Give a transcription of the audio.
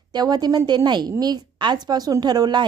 तेव्हा ती म्हणते, नाही, मी आजपासून ठरवलं आहे.